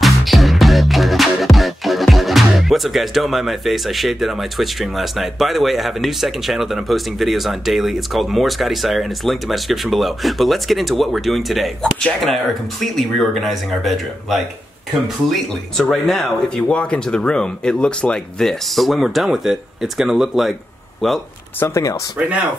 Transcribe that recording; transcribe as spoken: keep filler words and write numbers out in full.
What's up guys, don't mind my face, I shaved it on my Twitch stream last night. By the way, I have a new second channel that I'm posting videos on daily. It's called More Scotty Sire and it's linked in my description below. But let's get into what we're doing today. Jack and I are completely reorganizing our bedroom. Like, completely. So right now, if you walk into the room, it looks like this. But when we're done with it, it's gonna look like, well, something else. Right now,